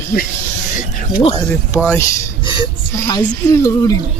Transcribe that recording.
আরে পাই। সাইজ কি।